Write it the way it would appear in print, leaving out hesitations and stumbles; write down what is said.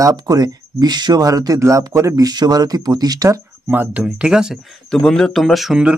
লাভ করে বিশ্বভারতী প্রতিষ্ঠার মাধ্যমে। ঠিক আছে, তো বন্ধুরা তোমরা সুন্দর।